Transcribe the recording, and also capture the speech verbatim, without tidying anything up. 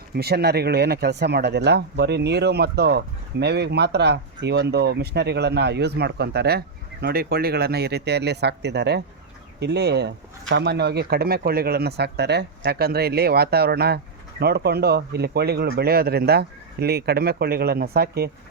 ಮಿಷನರಿಗಳು ಏನು ಕೆಲಸ ಮಾಡೋದಿಲ್ಲ. ಬರೀ ನೀರು ಮತ್ತು ಮೇವಿಗೆ ಮಾತ್ರ ಈ ಒಂದು ಮಿಷನರಿಗಳನ್ನು ಯೂಸ್ ಮಾಡ್ಕೊತಾರೆ. ನೋಡಿ, ಕೋಳಿಗಳನ್ನು ಈ ರೀತಿಯಲ್ಲಿ ಸಾಕ್ತಿದ್ದಾರೆ. ಇಲ್ಲಿ ಸಾಮಾನ್ಯವಾಗಿ ಕಡಿಮೆ ಕೋಳಿಗಳನ್ನು ಸಾಕ್ತಾರೆ. ಯಾಕಂದರೆ ಇಲ್ಲಿ ವಾತಾವರಣ ನೋಡಿಕೊಂಡು ಇಲ್ಲಿ ಕೋಳಿಗಳು ಬೆಳೆಯೋದ್ರಿಂದ ಇಲ್ಲಿ ಕಡಿಮೆ ಕೋಳಿಗಳನ್ನು ಸಾಕಿ.